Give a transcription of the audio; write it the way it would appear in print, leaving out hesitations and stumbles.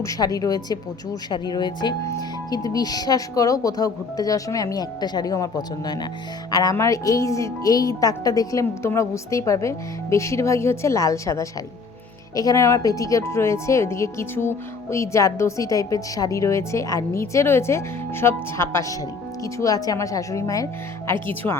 শাড়ি রয়েছে, প্রচুর শাড়ি রয়েছে, কিন্তু বিশ্বাস করো কোথাও ঘুরতে যাওয়ার সময় আমি একটা শাড়িও আমার পছন্দ হয় না। আর আমার এই এই তাকটা দেখলে তোমরা বুঝতেই পারবে বেশিরভাগই হচ্ছে লাল সাদা শাড়ি। এখানে আমার পেটিকোট রয়েছে, ওইদিকে কিছু ওই জারদোসি টাইপের শাড়ি রয়েছে, আর নিচে রয়েছে সব ছাপার শাড়ি। কিছু আছে আমার শাশুড়ি মায়ের আর কিছু।